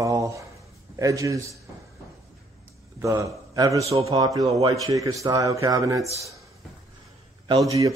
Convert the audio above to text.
All edges, the ever so popular white shaker style cabinets, LG.